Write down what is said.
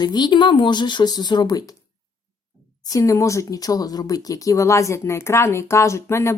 Відьма може щось зробити. Ці не можуть нічого зробити, які вилазять на екрани і кажуть: "Мене